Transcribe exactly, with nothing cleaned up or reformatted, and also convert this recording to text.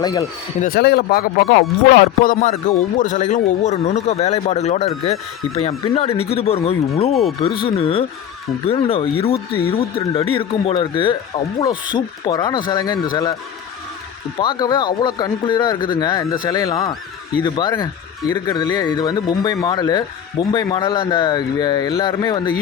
சிலைகள். இந்த சிலைகளை பார்க்க பார்க்க அவ்வளோ அற்புதமாக இருக்குது. ஒவ்வொரு சிலைகளும் ஒவ்வொரு நுணுக்க வேலைப்பாடுகளோடு இருக்குது. இப்போ என் பின்னாடி நிற்குது பாருங்க, இவ்வளோ பெருசுன்னு. பெரு இருபத்தி இருபத்தி ரெண்டு அடி இருக்கும் போல இருக்குது. அவ்வளோ சூப்பரான சிலைங்க இந்த சிலை. பார்க்கவே அவ்வளோ கண்குளிராக இருக்குதுங்க இந்த சிலையெல்லாம். இது பாருங்க, இருக்கிறதுலையே இது வந்து மும்பை மாடலு. மும்பை மாடல் அந்த எல்லாருமே வந்து.